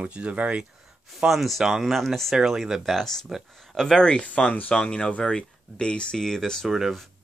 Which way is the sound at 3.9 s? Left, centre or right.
Centre.